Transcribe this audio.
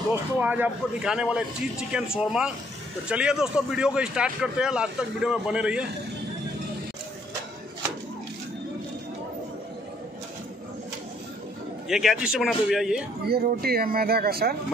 दोस्तों आज आपको दिखाने वाले चीज चिकन शोरमा। तो चलिए दोस्तों वीडियो को स्टार्ट करते हैं, लास्ट तक वीडियो में बने रहिए। ये क्या चीज़ से बनाते हो भैया? ये रोटी है मैदा का सर।